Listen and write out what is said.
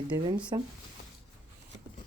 Дивимося.